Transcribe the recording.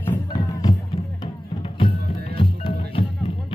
সব জায়গায় শুট করে।